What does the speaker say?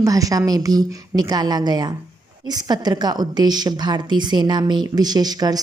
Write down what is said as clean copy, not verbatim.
भाषा में भी निकाला गया। इस पत्र का उद्देश्य भारतीय सेना में विशेषकर।